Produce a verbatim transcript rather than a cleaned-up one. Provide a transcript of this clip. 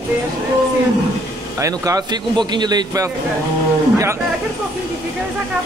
Aí no caso fica um pouquinho de leite pra ela. Aquele pouquinho que fica, eles acabam.